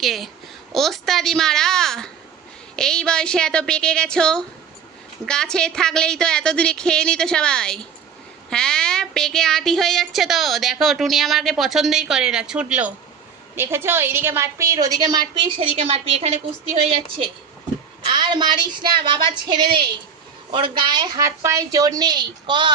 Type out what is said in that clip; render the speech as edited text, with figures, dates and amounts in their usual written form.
কে ওস্তাদি মারা, এই বয়সে এত পেকে গেছো, গাছে থাকলেই তো এতদিনে খেয়ে নিত সবাই। হ্যাঁ, পেকে আটি হয়ে যাচ্ছে তো। দেখো টুনি আমাকে পছন্দই করে না, ছুটলো। দেখেছো, এইদিকে মারপিট, ওদিকে মারপিট, সেদিকে মারপিট, এখানে কুস্তি হয়ে যাচ্ছে। আর মারিস না বাবা, ছেড়ে দে, ওর গায়ে হাত পায়ে জোর নেই।